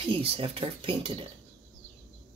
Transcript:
Piece after I've painted it.